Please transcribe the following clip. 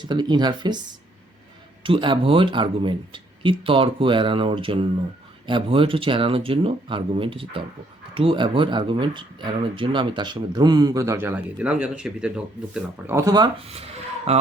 তাহলে in her face to avoid argument, কি? তর্ক এড়ানোর জন্য। অ্যাভয়েড হচ্ছে এড়ানোর জন্য, আর্গুমেন্ট হচ্ছে তর্ক। To avoid argument, এড়ানোর জন্য আমি তার সামনে ধুম করে দরজা লাগিয়ে দিলাম, যেন সে ভিতরে ঢুকতে না পারে। অথবা